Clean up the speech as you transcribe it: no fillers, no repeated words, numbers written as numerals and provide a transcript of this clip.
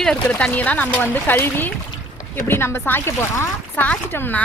கீழே இருக்கிற தண்ணியெல்லாம் நம்ம வந்து கழுவி இப்படி நம்ம சாய்க்க போகிறோம். சாய்ச்சிட்டோம்னா.